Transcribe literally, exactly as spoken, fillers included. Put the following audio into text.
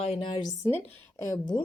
Enerjisinin e,